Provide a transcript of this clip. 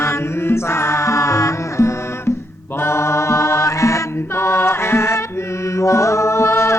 รษา บอแอดบอแอดโว